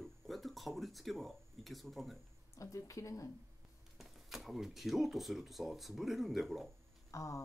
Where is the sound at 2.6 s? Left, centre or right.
Left.